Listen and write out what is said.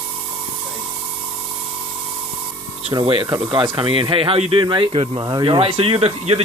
Just going to wait a couple of guys coming in. Hey, how you doing, mate? Good, man. How are you? You all right? So you're the